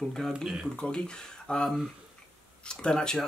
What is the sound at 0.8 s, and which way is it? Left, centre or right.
Speech, left.